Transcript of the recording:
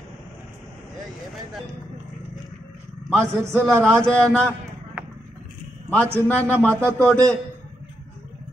మా సిరిసిల్ల రాజయ్యన్న, మా చిన్నన్న మద్దతుతోటి.